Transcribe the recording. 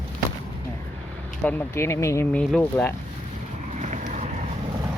ต้นเมื่อกี้นี่มีลูกแล้ว